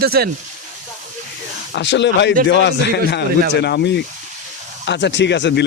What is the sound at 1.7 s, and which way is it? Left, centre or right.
A man's voice, left.